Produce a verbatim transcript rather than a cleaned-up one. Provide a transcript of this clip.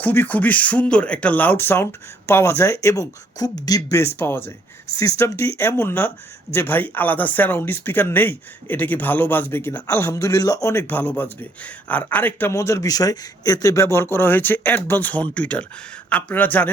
খুবই খুবই সুন্দর একটা লাউড সাউন্ড পাওয়া যায় এবং খুব ডিপ বেস পাওয়া যায়। সিস্টেমটি এমন না যে ভাই আলাদা সারাউন্ড স্পিকার নেই, এটা কি ভালো বাজবে কিনা? আলহামদুলিল্লাহ, অনেক ভালো বাজবে। আর আরেকটা মজার বিষয়, এতে ব্যবহার করা হয়েছে অ্যাডভান্স হর্ন টুইটার। আপনারা জানেন।